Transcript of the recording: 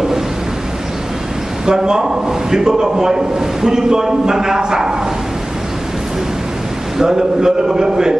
Kon moom li bëgg a wax mooy ku ñu tooñ mën naa saaga. Loolu la bëgg a wéet.